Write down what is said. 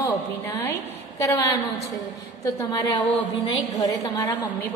અભિનય કરવાનો છે. તો તમારે આવો અભિનય ઘરે તમારા મમ્મી.